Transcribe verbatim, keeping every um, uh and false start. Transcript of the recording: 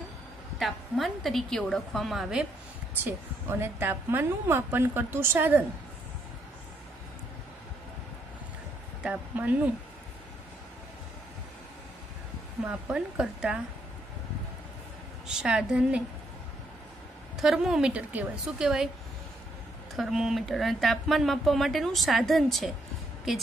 તાપમાન તરીકે ઓળખવામાં આવે છે. અને તાપમાનનું માપન કરતું સાધન, તાપમાનનું માપન કરતા સાધનને થર્મોમીટર કહેવાય. શું કહેવાય? થર્મોમીટર. અને તાપમાન માપવા માટેનું સાધન છે કે.